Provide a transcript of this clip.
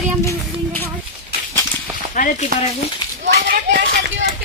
अरे।